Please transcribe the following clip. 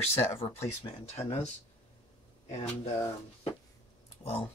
Set of replacement antennas, and well,